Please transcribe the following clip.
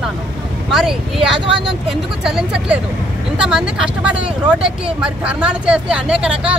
మరి ఈ యాజమాన్యం ఎందుకు చెల్లించట్లేదు? ఇంతమంది కష్టపడి రోడ్డెక్కి మరి ధర్నాలు చేసి అనేక రకాల